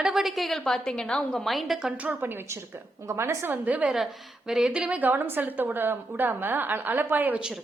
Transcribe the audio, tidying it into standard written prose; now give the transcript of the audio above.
நடவடிக்கைகள் பாத்தீங்கன்னா உங்க மைண்டை கண்ட்ரோல் பண்ணி வச்சிருக்கு. உங்க மனசு வந்து வேற வேற எதுலயுமே கவனம் செலுத்த விடாம அலப்பாய வச்சிருக்கு.